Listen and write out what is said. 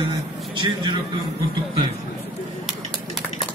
Чын жүрөктөн куттуктайм.